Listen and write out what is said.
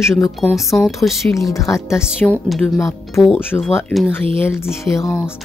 Je me concentre sur l'hydratation de ma peau. Je vois une réelle différence.